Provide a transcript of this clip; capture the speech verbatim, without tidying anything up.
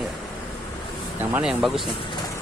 Yang mana yang bagus nih?